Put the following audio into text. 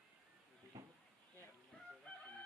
Yeah.